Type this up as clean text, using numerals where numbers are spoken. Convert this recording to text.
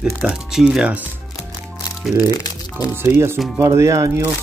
De estas chinas que conseguí hace un par de años.